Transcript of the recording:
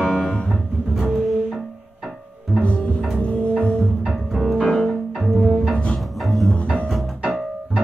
(no speech)